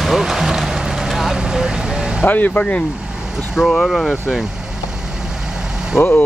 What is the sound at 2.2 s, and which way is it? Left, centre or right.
Speech, left.